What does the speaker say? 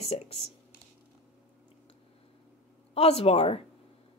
6. Osvar.